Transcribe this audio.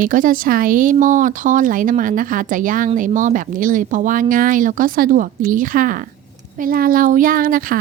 ก็จะใช้หม้อทอดไร้น้ำมันนะคะ จะย่างในหม้อแบบนี้เลยเพราะว่าง่ายแล้วก็สะดวกดีค่ะ เวลาเราย่างนะคะ